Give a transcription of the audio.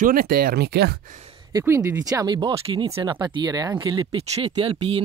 Termica e quindi diciamo i boschi iniziano a patire, anche le peccete alpine.